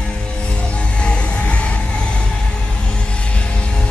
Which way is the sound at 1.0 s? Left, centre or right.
Left.